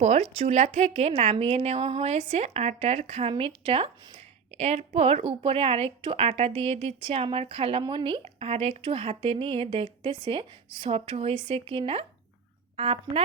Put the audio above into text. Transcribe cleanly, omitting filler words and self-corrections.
পর চুলা থেকে নামিয়ে নেওয়া হয়েছে আটার খামিরটা। এরপর উপরে আরেকটু আটা দিয়ে দিচ্ছে আমার খালামণি, আর একটু হাতে নিয়ে দেখতেছে সফট হয়েছে কিনা। আপনার।